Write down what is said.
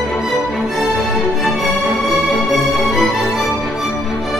(no speech)